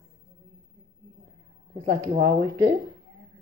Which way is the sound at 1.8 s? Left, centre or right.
Right.